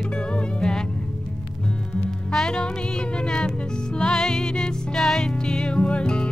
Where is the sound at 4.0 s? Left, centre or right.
Centre.